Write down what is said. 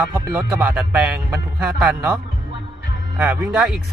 เพราะเป็นรถกระบะดัดแปลงบรรทุก 5 ตันเนาะ วิ่งได้อีก